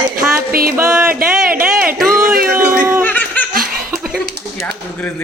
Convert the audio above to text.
Happy birthday to you. யார் கொடுக்குறது?